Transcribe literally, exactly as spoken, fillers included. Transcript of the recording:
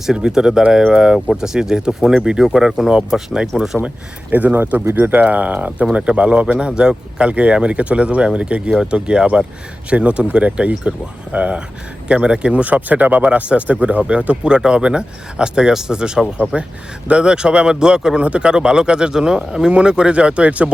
এর ভিতরে দাঁড়ায় আহ, করতেছি, যেহেতু ফোনে ভিডিও করার কোনো অভ্যাস নাই কোনো সময়, এই জন্য হয়তো ভিডিওটা তেমন একটা ভালো হবে না। যাই হোক, কালকে আমেরিকা চলে যাবো, আমেরিকা গিয়ে হয়তো গিয়ে আবার সেই নতুন করে একটা ই করবো, ক্যামেরা কিনবো। সব সেট আবার আস্তে আস্তে করে হবে, হয়তো পুরাটা হবে না, আস্তে আস্তে আস্তে সব হবে। দাদা সবাই আমার দোয়া করবেন, হয়তো কারো ভালো কাজের জন্য। আমি মনে করি যে হয়তো এর চেয়ে।